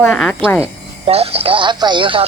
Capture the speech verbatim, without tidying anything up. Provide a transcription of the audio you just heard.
ว่าอักไว้ ก็ก็อักไปอยู่ครับ